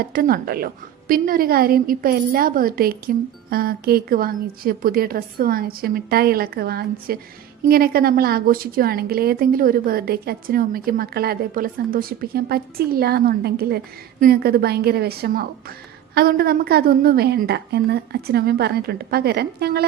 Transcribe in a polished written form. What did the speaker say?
പറ്റുന്നുണ്ടല്ലോ. പിന്നെ ഒരു കാര്യം, ഇപ്പോൾ എല്ലാ ബർത്ത്ഡേക്കും കേക്ക് വാങ്ങിച്ച് പുതിയ ഡ്രസ്സ് വാങ്ങിച്ച് മിഠായികളൊക്കെ വാങ്ങിച്ച് ഇങ്ങനെയൊക്കെ നമ്മൾ ആഘോഷിക്കുകയാണെങ്കിൽ ഏതെങ്കിലും ഒരു ബർത്ത്ഡേക്ക് അച്ഛനും അമ്മയ്ക്കും മക്കളെ അതേപോലെ സന്തോഷിപ്പിക്കാൻ പറ്റിയില്ല എന്നുണ്ടെങ്കിൽ നിങ്ങൾക്കത് ഭയങ്കര വിഷമാവും. അതുകൊണ്ട് നമുക്കതൊന്നും വേണ്ട എന്ന് അച്ഛനും അമ്മയും പറഞ്ഞിട്ടുണ്ട്. പകരം ഞങ്ങളെ